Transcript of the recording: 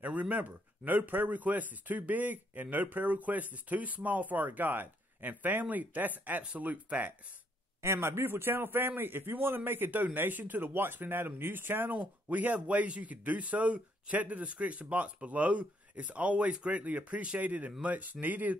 And remember, no prayer request is too big and no prayer request is too small for our God. And family, that's absolute facts. And my beautiful channel family, if you want to make a donation to the Watchman Adam News Channel, we have ways you could do so. Check the description box below. It's always greatly appreciated and much needed.